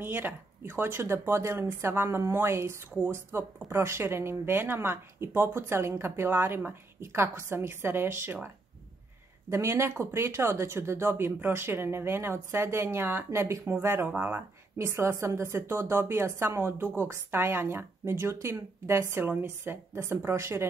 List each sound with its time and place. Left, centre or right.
0.0 s a woman's voice: right
9.5 s a woman's voice: right